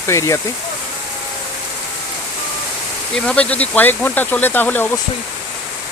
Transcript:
এরিয়াতে। এভাবে যদি কয়েক ঘন্টা চলে তাহলে অবশ্যই।